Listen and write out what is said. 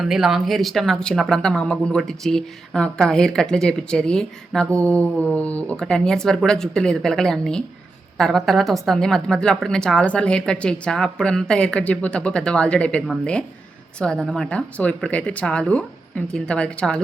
Long hair ఇష్టం నాకు. చిన్నప్పుడంతా మా అమ్మ గుండు కొట్టించి హెయిర్ కట్లే చేపించేది. నాకు ఒక 10 ఇయర్స్ వరకు కూడా జుట్టు లేదు, పిలకలే అన్నీ. తర్వాత తర్వాత వస్తుంది. మధ్య మధ్యలో అప్పటికి నేను చాలాసార్లు హెయిర్ కట్ చేయించా. అప్పుడంతా హెయిర్ కట్ చేయకపోతే అబ్బో పెద్ద వాల్జడ్ అయిపోయింది మంది. సో అదనమాట. సో ఇప్పటికైతే చాలు, ఇంక ఇంతవరకు చాలు.